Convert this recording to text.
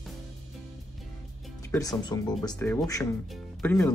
Теперь Samsung был быстрее. В общем, примерно.